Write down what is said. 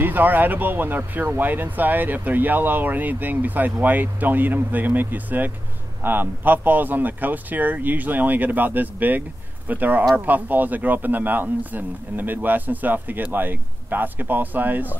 These are edible when they're pure white inside. If they're yellow or anything besides white, don't eat them because they can make you sick. Puffballs on the coast here usually only get about this big, but there are puffballs that grow up in the mountains and in the Midwest and stuff to get like basketball size.